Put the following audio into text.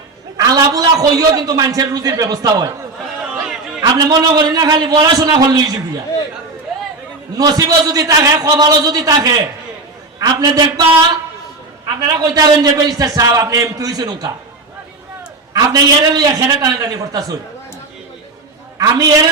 আলাবুলা কইও কিন্তু মানুষের রুজির ব্যবস্থা হয়। আপনি মনে করেন না খালি পড়াশোনা করলেই বিয়া, নসিবও যদি থাকে, কপালও যদি থাকে, আপনি দেখবা। আপনারা কইতারেন যে ব্যারিস্টার সাহেব আপনি এমপি হইছেন নৌকা, আপনি এরে লইয়া খেলে টানাটানি করতেছেন, আমি এরে।